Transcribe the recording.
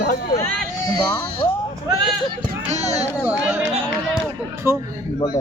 Ko.